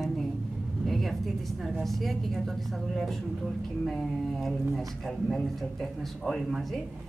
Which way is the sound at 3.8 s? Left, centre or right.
Centre.